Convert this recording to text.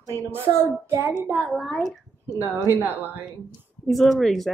Clean them up. So Daddy not lying? No, he's not lying. He's over exaggerating.